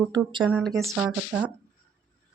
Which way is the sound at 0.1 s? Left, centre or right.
Centre.